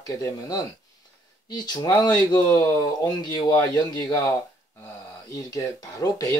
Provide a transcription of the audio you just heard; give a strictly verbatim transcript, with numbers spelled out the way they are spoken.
되면은 이 중앙의 그 온기와 연기가 어, 이렇게 바로 배열.